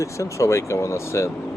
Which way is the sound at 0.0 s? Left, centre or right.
Left.